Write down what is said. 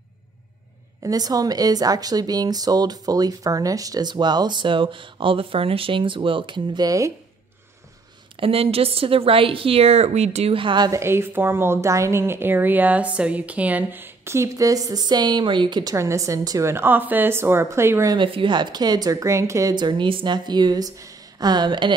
And this home is actually being sold fully furnished as well, so all the furnishings will convey. And then just to the right here, we do have a formal dining area, so you can keep this the same, or you could turn this into an office or a playroom if you have kids or grandkids or niece, nephews. And